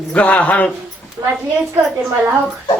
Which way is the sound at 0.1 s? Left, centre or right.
Left.